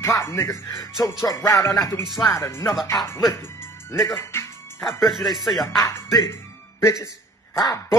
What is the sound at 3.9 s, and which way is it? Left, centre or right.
Speech, left.